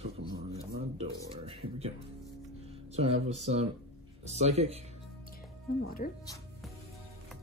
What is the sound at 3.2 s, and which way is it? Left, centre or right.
Speech, right.